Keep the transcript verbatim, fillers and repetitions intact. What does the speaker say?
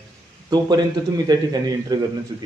तोपर्यंत तुम्ही त्या ठिकाणी एंटर करणं चुकीचं.